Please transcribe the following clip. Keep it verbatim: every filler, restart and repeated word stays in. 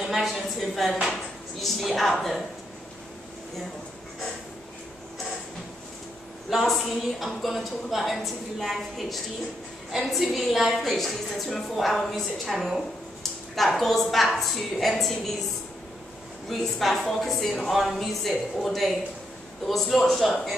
Imaginative and usually out there. Yeah. Lastly, I'm gonna talk about M T V Live H D. M T V Live H D is a twenty-four hour music channel that goes back to M T V's roots by focusing on music all day. It was launched in